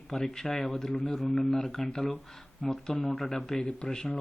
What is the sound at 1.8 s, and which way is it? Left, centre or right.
Speech, left.